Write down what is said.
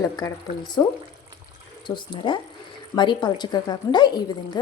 ములక్కాడ పులుసు చూస్తున్నారా, మరీ పలచగా కాకుండా ఈ విధంగా.